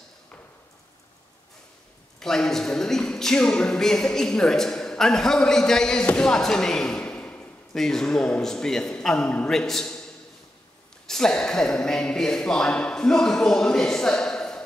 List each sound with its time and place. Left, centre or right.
2.1 s speech: centre
11.1 s speech: centre